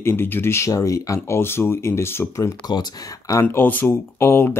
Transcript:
In the judiciary and also in the Supreme Court, and also all.